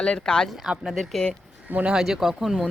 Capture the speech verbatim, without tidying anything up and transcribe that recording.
কাজ আপনাদেরকে মনে হয় যে কখন।